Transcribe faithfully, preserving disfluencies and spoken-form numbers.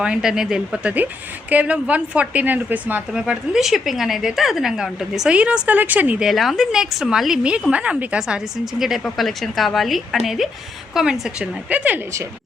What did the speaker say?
Joint అనేది వెళ్ళిపోతుంది. కేవలం one forty nine rupees మాత్రమే పడుతుంది. షిప్పింగ్ అనేది అయితే అదనంగా ఉంటుంది. సో ఈ రోజు కలెక్షన్ ఇది ఎలా ఉంది? నెక్స్ట్ మళ్ళీ మీకు మన అంబికా సారీస్ నుంచి ఇంకే type of collection కావాలి అనేది కామెంట్ సెక్షన్ అయితే తెలియజేయండి.